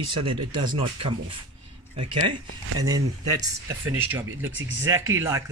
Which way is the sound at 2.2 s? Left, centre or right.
Right.